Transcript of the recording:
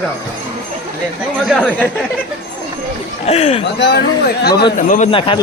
મફતના ખાટલા.